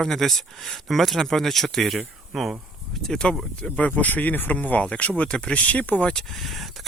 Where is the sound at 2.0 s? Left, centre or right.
Centre.